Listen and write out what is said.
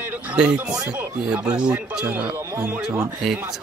देख सकते हैं बहुत सारा इंसान एक।